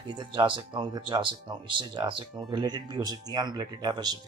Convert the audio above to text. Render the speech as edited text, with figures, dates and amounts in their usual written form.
इधर जा सकता हूँ, इधर जा सकता हूँ, इससे जा सकता हूँ, रिलेटेड भी हो सकती है, अनरिलेटेड डाइवर्सिफिकेशन।